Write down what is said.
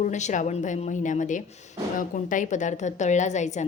पूर्ण श्रावण महिन्यामध्ये कोणताही पदार्थ तळला जायचा.